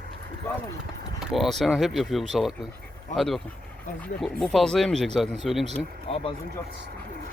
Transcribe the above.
Bu Asena hep yapıyor bu salaklığı. Hadi bakalım. Bu fazla yemeyecek zaten, söyleyeyim size. Abi az önce atıştı.